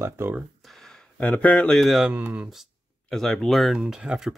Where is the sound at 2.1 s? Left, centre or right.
Right.